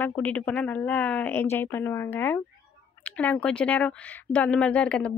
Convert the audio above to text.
கூட்டிகிட்டு போனால் நல்லா என்ஜாய் பண்ணுவாங்க. நாங்கள் கொஞ்ச நேரம் இதோ அந்த மாதிரி தான் இருக்குது அந்த.